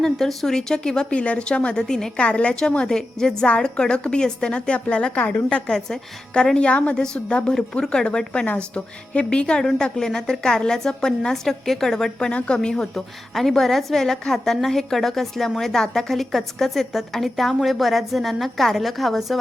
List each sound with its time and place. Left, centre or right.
0.0 s speech: centre
12.3 s a woman's voice: centre